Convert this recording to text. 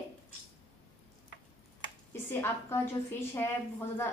इससे आपका जो फिश है बहुत ज़्यादा।